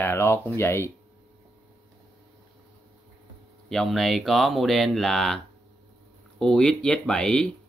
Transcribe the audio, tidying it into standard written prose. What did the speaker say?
Loa cũng vậy. Dòng này có model là UXZ7.